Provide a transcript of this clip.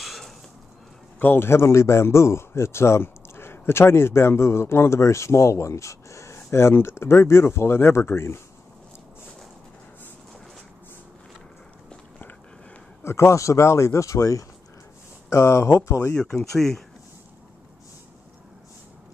Called Heavenly Bamboo. It's a Chinese bamboo, one of the very small ones, and very beautiful and evergreen. Across the valley this way, hopefully you can see.